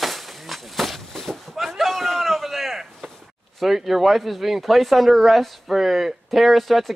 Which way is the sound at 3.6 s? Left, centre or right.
Centre.